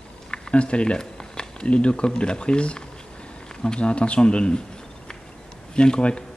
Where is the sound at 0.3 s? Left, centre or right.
Left.